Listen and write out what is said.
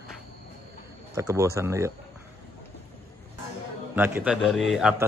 Kita ke bawah sana yuk. Nah, kita dari atas.